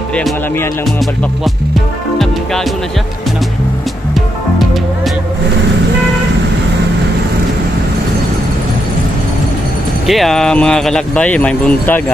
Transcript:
Diri ang mga lamian lang mga balbakwa. Nabungkago na siya. Ano? Okay, mga kalakbay, may buntag.